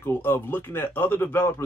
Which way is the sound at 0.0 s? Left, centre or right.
Left.